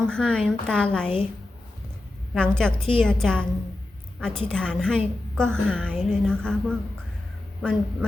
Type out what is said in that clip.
ไห้น้ำตาไหล หลังจากที่อาจารย์ อธิษฐานให้ก็หายเลยนะคะว่า มัน